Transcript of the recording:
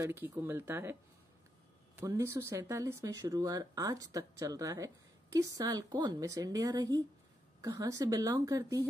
लड़की को मिलता है। 1947 में शुरू और आज तक चल रहा है। किस साल कौन मिस इंडिया रही, कहाँ से बिलोंग करती हैं?